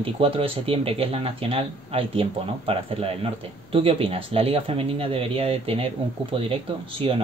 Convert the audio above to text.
24 de septiembre, que es la nacional, hay tiempo, ¿no?, para hacer la del norte. ¿Tú qué opinas? ¿La Liga Femenina debería de tener un cupo directo? ¿Sí o no?